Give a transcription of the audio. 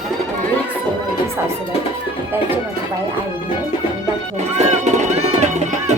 म्हणजे सोनलची सासूबाई, त्यांचे माझे पाय आहेत आणि बाकी.